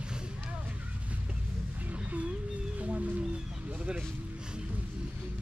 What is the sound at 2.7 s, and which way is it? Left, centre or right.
Music, right.